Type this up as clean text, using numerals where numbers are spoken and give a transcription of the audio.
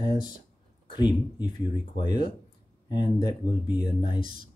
As cream if you require, and that will be a nice